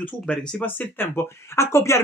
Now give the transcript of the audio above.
Youtuber che si passa il tempo a copiare.